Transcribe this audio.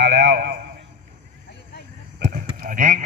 แล้ว ยิง